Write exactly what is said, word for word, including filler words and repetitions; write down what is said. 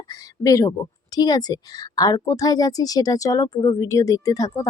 বের হবো, ঠিক আছে? আর কোথায় যাচ্ছি সেটা চলো পুরো ভিডিও দেখতে থাকো।